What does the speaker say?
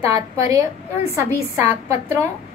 तात्पर्य उन सभी साख पत्रों।